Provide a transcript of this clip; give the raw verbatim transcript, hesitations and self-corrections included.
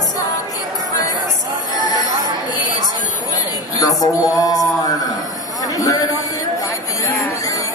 Number one.